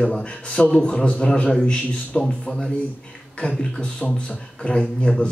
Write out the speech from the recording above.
Слух раздражающий стон фонарей, капелька солнца край неба.